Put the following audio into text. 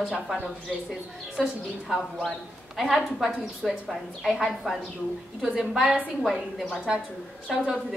A fan of dresses, so she didn't have one. I had to party with sweatpants. I had fun though. It was embarrassing while in the matatu. Shout out to the